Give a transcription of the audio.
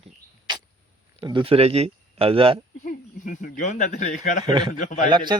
दुसऱ्याची 1000. घेऊन जाते रे घराकडे. लक्ष.